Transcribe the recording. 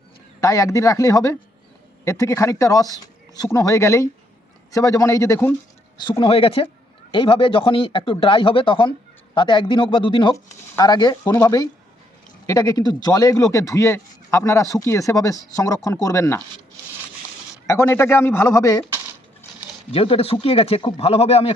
তাই একদিন রাখলেই হবে। এর থেকে খানিকটা রস শুকনো হয়ে গেলেই সেবার যেমন এই যে দেখুন শুকনো হয়ে গেছে, এইভাবে যখনই একটু ড্রাই হবে তখন তাতে একদিন হোক বা দুদিন হোক, তার আগে কোনোভাবেই এটাকে কিন্তু জলে এগুলোকে ধুয়ে আপনারা শুকিয়ে সেভাবে সংরক্ষণ করবেন না। এখন এটাকে আমি ভালোভাবে, যেহেতু এটা শুকিয়ে গেছে, খুব ভালোভাবে আমি।